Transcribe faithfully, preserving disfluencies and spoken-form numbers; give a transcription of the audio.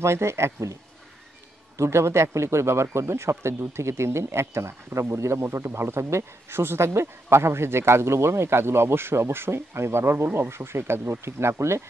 পানিতে এক মিলি, দু লিটার পানিতে এক মিলি করে ব্যবহার করবেন সপ্তাহে দু থেকে তিন দিন একটানা। আপনার মুরগিরা মোটামুটি ভালো থাকবে, সুস্থ থাকবে। পাশাপাশি যে কাজগুলো বলবেন এই কাজগুলো অবশ্যই অবশ্যই আমি বারবার বলবো, অবশ্যই অবশ্যই এই কাজগুলো ঠিক না করলে।